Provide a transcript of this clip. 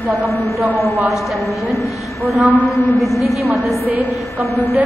The computer or watch television. और हम बिजली की मदद से कंप्यूटर।